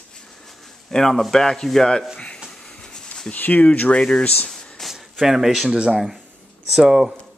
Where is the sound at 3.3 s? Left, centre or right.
Left.